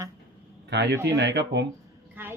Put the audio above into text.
ขายอยู่ที่ไหนครับผม ขาย